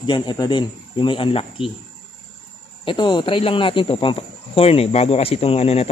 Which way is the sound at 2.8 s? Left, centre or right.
Centre.